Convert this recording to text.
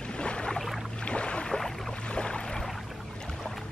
(no speech)